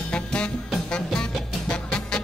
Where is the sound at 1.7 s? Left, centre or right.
Centre.